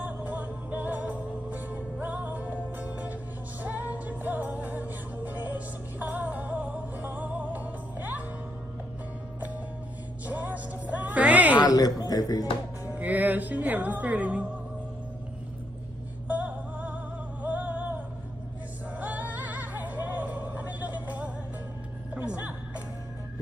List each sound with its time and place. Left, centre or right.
0.0 s music: centre
10.2 s music: centre
11.6 s speech: left
12.9 s speech: centre
16.3 s female singing: centre
17.4 s music: centre